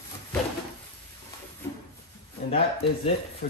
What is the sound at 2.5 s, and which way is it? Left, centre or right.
Speech, centre.